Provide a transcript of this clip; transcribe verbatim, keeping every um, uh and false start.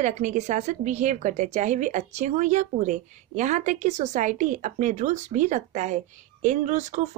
रखने के साथ साथ बिहेव करता है, चाहे वे अच्छे हों या बुरे। यहाँ तक कि सोसाइटी अपने रूल्स भी रखता है। इन रूल्स को।